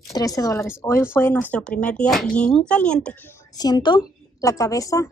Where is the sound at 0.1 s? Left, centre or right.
Centre.